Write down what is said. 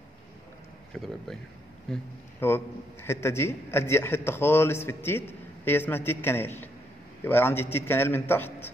كده بقت باينة. هو الحتة دي أضيق حتة خالص في ال teat، هي اسمها teat canal. يبقى عندي ال teat canal من تحت.